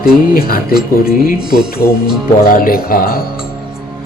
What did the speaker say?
হাতে করি প্রথম পড়ালেখা।